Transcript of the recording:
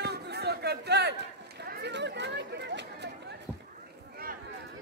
Кусок отдай!